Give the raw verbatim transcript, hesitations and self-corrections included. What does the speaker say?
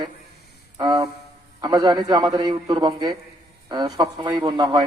আহ, আমরা জানি যে আমাদের এই উত্তরবঙ্গে সবসময়ই বন্যা হয়।